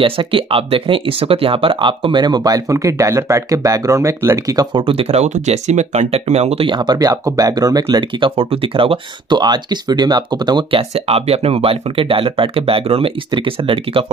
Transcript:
जैसा कि आप देख रहे हैं इस वक्त यहाँ पर आपको मेरे मोबाइल फोन के डायलर पैड के बैकग्राउंड में एक लड़की का फोटो दिख रहा होगा। तो जैसे ही मैं कांटेक्ट में आऊंगा तो यहाँ पर भी आपको बैकग्राउंड में एक लड़की का फोटो दिख रहा होगा। तो आज की इस वीडियो में आपको बताऊंगा कैसे आप भी अपने मोबाइल फोन के डायलर पैड के बैकग्राउंड में इस तरीके से लड़की का